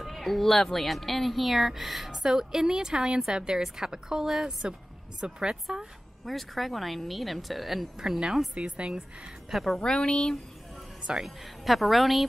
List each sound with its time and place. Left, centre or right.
0.0 s a woman's voice: centre
8.5 s a woman's voice: centre
9.5 s speech: centre
9.8 s speech: centre
11.0 s music: centre
11.2 s speech: centre